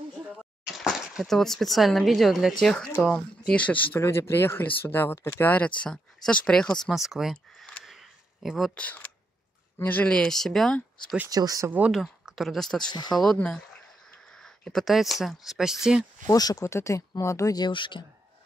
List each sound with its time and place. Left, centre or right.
1.2 s a woman's voice: centre
3.6 s speech: left
4.0 s speech: left
5.4 s speech: left
6.9 s a woman's voice: centre
7.8 s a sound: centre
9.8 s speech: left
10.0 s speech: centre
11.2 s speech: right
11.9 s a woman's voice: centre
14.6 s speech: centre
14.9 s a woman's voice: centre
16.3 s speech: left
16.6 s speech: left